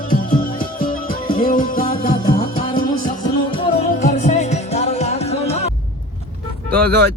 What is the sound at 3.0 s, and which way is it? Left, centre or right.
Music, centre.